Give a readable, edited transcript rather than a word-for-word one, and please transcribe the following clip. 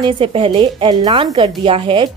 से पहले ऐलान कर दिया है।